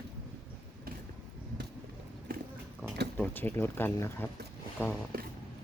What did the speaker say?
ก็ตรวจเช็ครถกันนะครับ แล้วก็